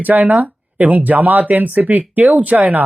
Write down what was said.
চায় না এবং জামাত, এনসিপি কেউ চায় না।